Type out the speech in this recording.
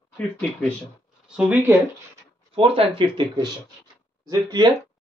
fifth equation. So we get fourth and fifth equation. Is it clear?